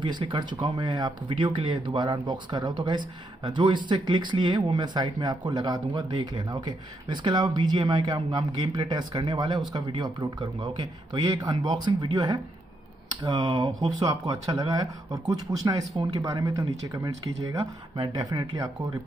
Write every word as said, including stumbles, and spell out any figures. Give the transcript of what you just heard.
Obviously कर चुका हूँ, मैं आपको वीडियो के लिए दोबारा अनबॉक्स कर रहा हूँ। तो गाइस जो इससे क्लिक्स लिए वो मैं साइट में आपको लगा दूंगा, देख लेना। ओके, इसके अलावा B G M I का हम, हम game play test करने वाले हैं, उसका वीडियो अपलोड करूंगा। ओके, तो ये एक अनबॉक्सिंग वीडियो है, होप सो आपको अच्छा लगा है। और कुछ पूछना है इस फ़ोन के बारे में तो नीचे कमेंट्स कीजिएगा, मैं डेफिनेटली आपको रिप्लाई।